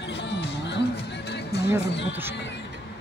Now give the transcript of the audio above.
Моя работушка.